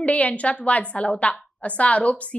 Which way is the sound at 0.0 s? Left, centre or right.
Left.